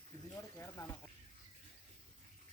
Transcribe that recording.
ഇതിനോട് ചേർന്നാണ്.